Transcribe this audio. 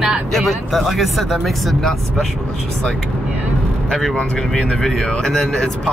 That Yeah, but that, like I said, that makes it not special. It's just like everyone's gonna be in the video, and then it's